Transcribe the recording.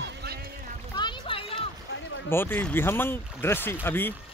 बहुत ही विहंगम दृश्य अभी।